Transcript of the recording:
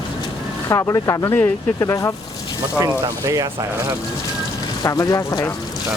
ค่าบริการตรงนี้คิดจะได้ครับ มันเป็นตามอัธยาศัยนะครับ ตามอัธยาศัย ตาม